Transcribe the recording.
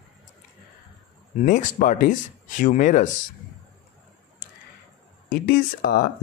Next part is humerus. It is a